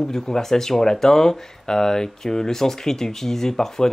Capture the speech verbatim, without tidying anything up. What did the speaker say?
De conversations en latin, euh, que le sanskrit est utilisé parfois.